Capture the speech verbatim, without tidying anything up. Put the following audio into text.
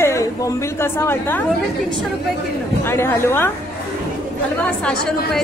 बोंबील कसा वाटा? बोंबील तीनशे रुपये किलो. आणि हलवा? हलवा सहाशे रुपये.